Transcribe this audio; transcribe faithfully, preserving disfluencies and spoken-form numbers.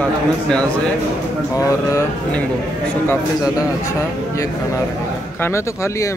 साथ में प्याज है और नींबू। सो काफ़ी ज़्यादा अच्छा ये खाना रहेगा। खाना तो खा लिया है।